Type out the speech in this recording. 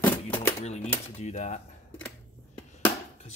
But you don't really need to do that because